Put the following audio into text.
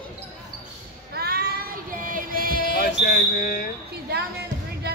Hi, Jamie. Hi, Jamie. She's down there in the green jacket.